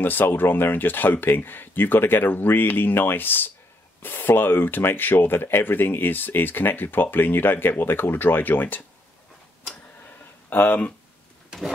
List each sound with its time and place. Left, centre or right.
0.0 s speech: left
10.5 s speech: left